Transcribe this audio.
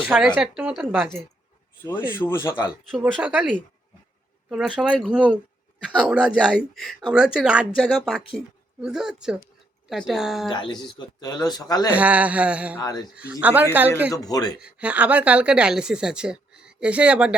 4:30 মতন বাজে। ওই শুভ সকাল। শুভ সকালই। তোমরা সবাই ঘুমো, আমরা যাই। আমরা হচ্ছে রাত জাগা পাখি, বুঝতে পারছো? টাটা। ডায়ালিসিস করতে হলো সকালে। হ্যাঁ হ্যাঁ হ্যাঁ। আর আবার কালকে তো ভোরে। হ্যাঁ, আবার কালকে ডায়ালিসিস আছে, এসেই আবার।